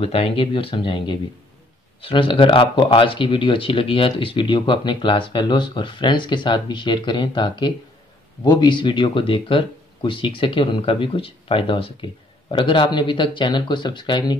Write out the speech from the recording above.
बताएंगे भी और समझाएंगे भी। स्टूडेंट्स, अगर आपको आज की वीडियो अच्छी लगी है तो इस वीडियो को अपने क्लास फेलोज़ और फ्रेंड्स के साथ भी शेयर करें ताकि वो भी इस वीडियो को देखकर कुछ सीख सके और उनका भी कुछ फ़ायदा हो सके। और अगर आपने अभी तक चैनल को सब्सक्राइब नहीं